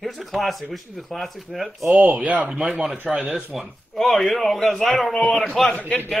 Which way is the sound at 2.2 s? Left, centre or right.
Right.